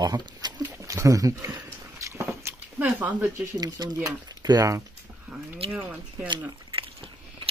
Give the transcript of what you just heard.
卖房子支持你兄弟？对啊。哎呀，我天呐！